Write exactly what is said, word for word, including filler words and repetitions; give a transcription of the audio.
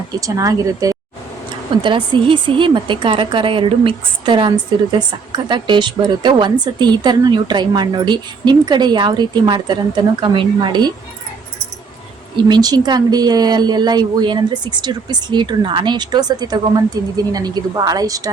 ಹಾಕಿ, ಚೆನ್ನಾಗಿರುತ್ತೆ. ಒಂಥರ ಸಿಹಿ ಸಿಹಿ ಮತ್ತು ಖಾರ ಖಾರ ಎರಡು ಮಿಕ್ಸ್ ಥರ ಅನಿಸ್ತಿರುತ್ತೆ. ಸಖತ್ತಾಗಿ ಟೇಸ್ಟ್ ಬರುತ್ತೆ. ಒಂದು ಸತಿ ಈ ಥರನೂ ನೀವು ಟ್ರೈ ಮಾಡಿ ನೋಡಿ. ನಿಮ್ಮ ಕಡೆ ಯಾವ ರೀತಿ ಮಾಡ್ತಾರಂತನೂ ಕಮೆಂಟ್ ಮಾಡಿ. ಈ ಮೆಣಸಿನ್ಕಾಯಿ ಅಂಗಡಿಯಲ್ಲೆಲ್ಲ ಇವು ಏನಂದರೆ sixty rupees litre. ನಾನೇ ಎಷ್ಟೋ ಸತಿ ತೊಗೊಂಬಂದು ತಿಂದಿದ್ದೀನಿ. ನನಗಿದು ಭಾಳ ಇಷ್ಟ.